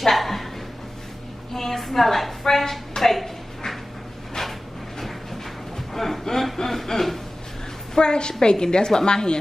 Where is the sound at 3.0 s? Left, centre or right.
Centre.